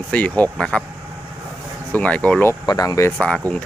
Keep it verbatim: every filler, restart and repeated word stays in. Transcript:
สี่หก นะครับ สุไหงโกลกประดังเบซากรุง